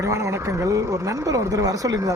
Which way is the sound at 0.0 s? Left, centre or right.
Right.